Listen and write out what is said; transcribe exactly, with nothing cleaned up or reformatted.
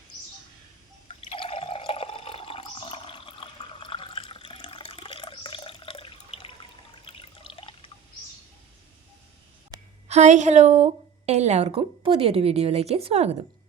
Hi, hello, എല്ലാവർക്കും പുതിയൊരു വീഡിയോയിലേക്ക് സ്വാഗതം.